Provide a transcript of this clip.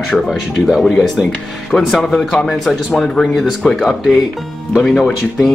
Not sure if I should do that. What do you guys think? Go ahead and sound off in the comments. I just wanted to bring you this quick update. Let me know what you think.